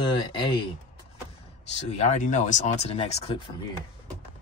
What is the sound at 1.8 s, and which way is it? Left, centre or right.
Speech, left.